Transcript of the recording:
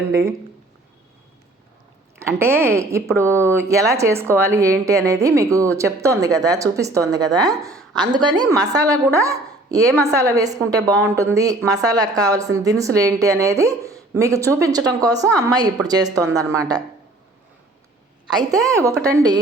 అండి. అంటే ఇప్పుడు ఎలా చేసుకోవాలి ఏంటి అనేది మీకు చెప్తోంది కదా, చూపిస్తోంది కదా. అందుకని మసాలా కూడా ఏ మసాలా వేసుకుంటే బాగుంటుంది, మసాలాకు కావాల్సిన దినుసులు ఏంటి అనేది మీకు చూపించడం కోసం అమ్మాయి ఇప్పుడు చేస్తోందనమాట. అయితే ఒకటండి.